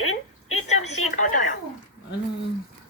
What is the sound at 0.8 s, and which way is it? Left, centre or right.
Speech, left.